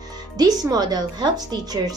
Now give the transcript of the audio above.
This model helps teachers